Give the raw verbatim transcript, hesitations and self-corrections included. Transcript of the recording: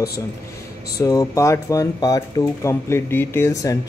So part one, part two, complete details and